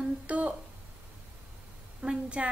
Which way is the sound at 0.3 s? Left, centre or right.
Right.